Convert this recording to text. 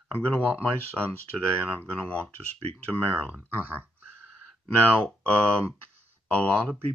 I'm going to want my sons today, and I'm going to want to speak to Marilyn. Now, a lot of people.